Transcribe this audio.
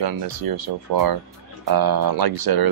Done this year so far. Like you said earlier.